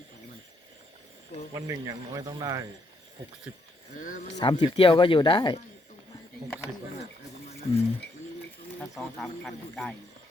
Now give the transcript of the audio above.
วันหนึ่งอย่างน้อยต้องได้60 30เที่ยวก็อยู่ได้ 60 อืม ถ้าสองสามคันได้อยู่